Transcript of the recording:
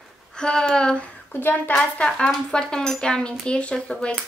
Cu geanta asta am foarte multe amintiri și o să vă explic.